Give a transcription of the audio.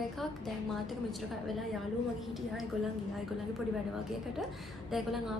එකක්. දැන් මාත් එක්ක මෙච්චර වෙලා යාළුවෝ මගේ හිටියා. ඒගොල්ලන් ගියා ඒගොල්ලන්ගේ පොඩි වැඩ වගේකට. දැන් ඒගොල්ලන්.